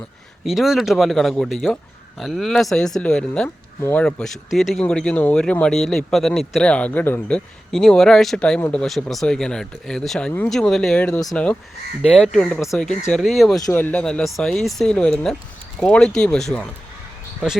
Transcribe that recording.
20 litre പാല് കണക്ക് കൂട്ടിക്കോ. നല്ല സൈസിൽ വരുന്ന മോഴ പശു. തീറ്റയ്ക്കും കുടിക്കുന്ന ഒരു മടിയില്ല. ഇപ്പം തന്നെ ഇത്രയും അകടുണ്ട്. ഇനി ഒരാഴ്ച ടൈമുണ്ട് പശു പ്രസവിക്കാനായിട്ട്. ഏകദേശം 5 മുതൽ 7 ദിവസത്തിനകം ഡേറ്റ് ഉണ്ട് പ്രസവിക്കാൻ. ചെറിയ പശുവല്ല, നല്ല സൈസിൽ വരുന്ന ക്വാളിറ്റി പശുവാണ്. പശു.